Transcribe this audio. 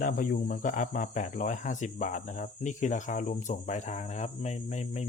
ด้ามพยุงมันก็อัพมา 850 บาทนะครับ นี่คือราคารวมส่งปลายทางนะครับ ไม่